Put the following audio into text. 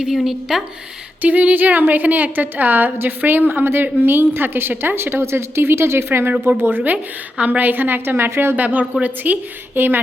TV ইউনিটের আমরা এখানে একটা যে ফ্রেম আমাদের মেইন থাকে সেটা হচ্ছে টিভিটা যে ফ্রেমের উপর বসবে। আমরা এখানে একটা ম্যাটেরিয়াল ব্যবহার করেছি। এই।